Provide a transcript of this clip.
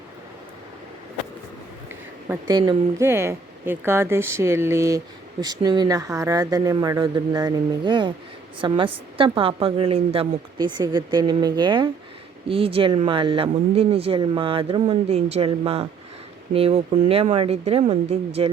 ಮತ್ತು ನಿಮಗೆ ಏಕಾದಶಿಯಲ್ಲಿ ವಿಷ್ಣುವಿನ ಆರಾಧನೆ ಮಾಡೋದ್ರಿಂದ ನಿಮಗೆ ಸಮಸ್ತ ಪಾಪಗಳಿಂದ ಮುಕ್ತಿ ಸಿಗುತ್ತೆ. ನಿಮಗೆ ಈ ಜನ್ಮ ಅಲ್ಲ, ಮುಂದಿನ ಜನ್ಮ ಆದರೂ ಮುಂದಿನ ಜನ್ಮ ನೀವು ಪುಣ್ಯ ಮಾಡಿದರೆ ಮುಂದಿನ ಜನ್ಮ.